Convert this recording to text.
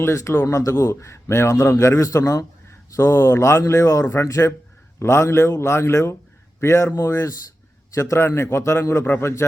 లిస్టులో ఉన్నందుకు మేమందరం గర్విస్తున్నాం. So long live our friendship, long live, long live. PR Movies చిత్రాన్ని కొత్త రంగుల ప్రపంచాన్ని.